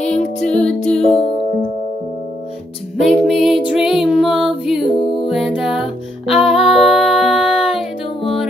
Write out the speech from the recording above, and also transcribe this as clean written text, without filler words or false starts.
To do to make me dream of you, and I don't wanna.